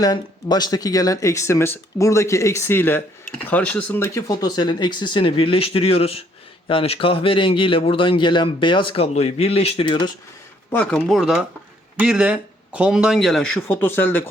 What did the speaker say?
Baştaki gelen eksimiz, buradaki eksiyle karşısındaki fotoselin eksisini birleştiriyoruz. Yani şu kahverengiyle buradan gelen beyaz kabloyu birleştiriyoruz. Bakın burada bir de komdan gelen şu fotoselde.